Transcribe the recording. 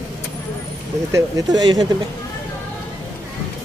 Dito, dito ayusin ito, be.